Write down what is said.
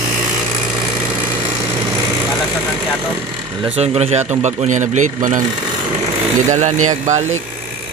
Palasan ng siya to. Lason ko na siya atong bag-o niya na blade manang gidala niya balik.